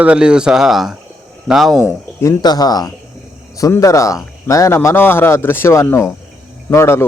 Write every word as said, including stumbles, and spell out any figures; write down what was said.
ದಲ್ಲಿಯೂ ಸಹ ನಾವು ಇಂತಹ ಸುಂದರ ನಯನ ಮನೋಹರ ದೃಶ್ಯವನ್ನು ನೋಡಲು.